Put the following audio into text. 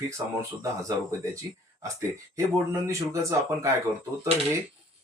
Fix amount सुद्धा 1000 रुपये त्याची असते. हे बोर्ड नोंदणी शुल्काचं आपण काय करतो, तर हे